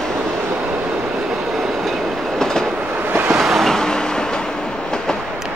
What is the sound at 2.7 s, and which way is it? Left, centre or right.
Train, right.